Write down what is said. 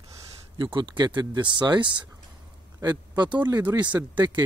You could get in this size. But only in recent decades.